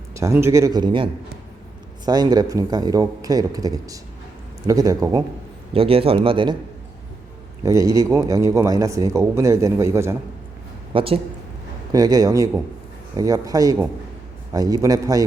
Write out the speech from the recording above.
자, 한 주기를 그리면 사인 그래프니까 이렇게 이렇게 되겠지. 이렇게 될 거고 여기에서 얼마 되는? 여기가 1이고 0이고 마이너스 1이니까 5분의 1 되는 거 이거잖아. 맞지? 그럼 여기가 0이고 여기가 파이고, 아니 2분의 파이.